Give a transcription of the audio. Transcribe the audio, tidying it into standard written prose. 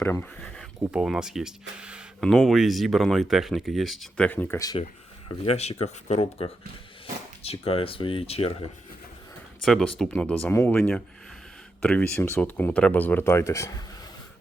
Прям купа у нас є. Нової зібраної техніки. Є техніка ще в ящиках, в коробках. Чекає своєї черги. Це доступно до замовлення. 3800, кому треба, звертайтесь.